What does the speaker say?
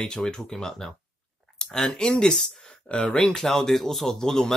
Nature we're talking about now. And in this rain cloud, there's also dhulumat.